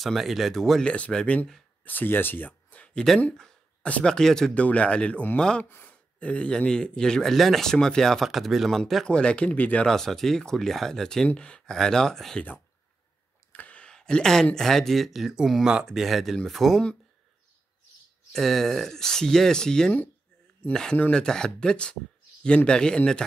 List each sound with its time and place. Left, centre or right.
0.0 s speech: centre
0.8 s speech: centre
1.9 s speech: left
4.1 s a man's voice: centre
4.6 s a man's voice: left; by 9.0 s centre
9.0 s a man's voice: centre
9.8 s a man's voice: centre
13.5 s a sound: left
13.9 s a man's voice: centre
18.3 s a man's voice: centre